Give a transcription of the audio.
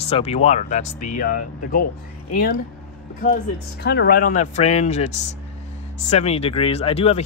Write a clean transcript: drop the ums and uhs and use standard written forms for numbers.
Soapy water. That's the goal. And because it's kind of right on that fringe, it's 70 degrees. I do have a